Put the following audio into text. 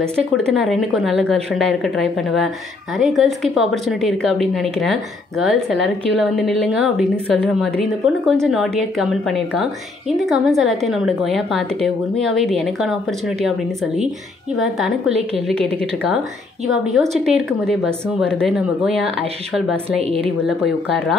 பெஸ்ட்டை கொடுத்து நான் ரெண்டுக்கு ஒரு நல்ல கேர்ள் ஃப்ரெண்டாக இருக்க ட்ரை பண்ணுவேன். நிறைய கேர்ள்ஸ்க்கு இப்போ ஆப்பர்ச்சுனிட்டி இருக்குது அப்படின்னு நினைக்கிறேன். கேர்ள்ஸ் எல்லாரும் க்யூவில் வந்து நில்லுங்க அப்படின்னு சொல்கிற மாதிரி இந்த பொண்ணு கொஞ்சம் நாட்டியாக கமெண்ட் பண்ணியிருக்கான். இந்த கமெண்ட்ஸ் எல்லாத்தையும் நம்மளோட கொயா பார்த்துட்டு உண்மையாகவே இது எனக்கான ஆப்பர்ச்சுனிட்டி அப்படின்னு சொல்லி இவன் தனக்குள்ளே கேள்வி கேட்டுக்கிட்டு இருக்கான். இவன் அப்படி யோசிச்சுட்டே இருக்கும்போதே பஸ்ஸும் வருது. நம்ம Goya as usual பஸ்ஸில் ஏறி உள்ளே போய் உட்கார்றான்.